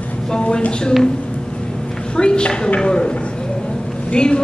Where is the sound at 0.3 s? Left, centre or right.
Left.